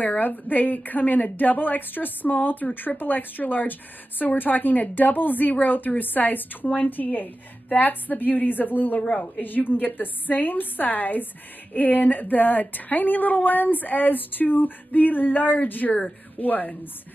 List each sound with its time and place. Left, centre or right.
0.0 s speech: left